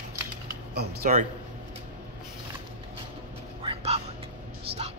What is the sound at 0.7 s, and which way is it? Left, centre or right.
Speech, right.